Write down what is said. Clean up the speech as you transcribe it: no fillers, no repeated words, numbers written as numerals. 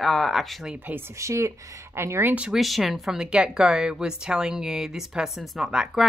are actually a piece of shit, and your intuition from the get-go was telling you this person's not that great.